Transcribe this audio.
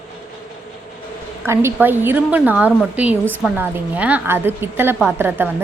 கண்டிப்பாக இரும்பு நார் மட்டும் யூஸ் பண்ணாதீங்க. அது பித்தளை பாத்திரத்தை வந்து